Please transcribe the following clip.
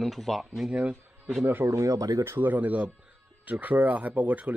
能出发。明天为什么要收拾东西？要把这个车上那个纸壳啊，还包括车里。